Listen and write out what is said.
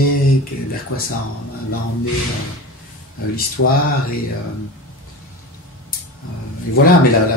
vers quoi ça va emmener l'histoire. Et voilà, mais la